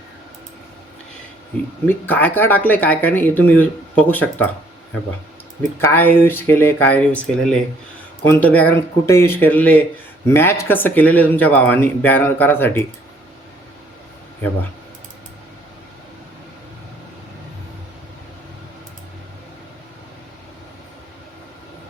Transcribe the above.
मी काय काय टाकलं, काय काय नाही, हे तुम्ही बघू शकता. हे पहा, मी काय यूज केले, काय यूज केलेले, कोणतं बॅकग्राऊंड कुठे यूज केलेले, मॅच कसं केलेले तुमच्या भावानी बॅनर करासाठी. हे पहा.